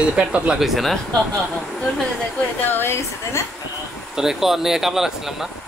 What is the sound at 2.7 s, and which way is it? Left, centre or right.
Speech, left.